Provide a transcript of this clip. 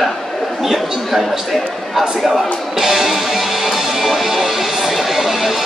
宮口に変わりまして長谷川。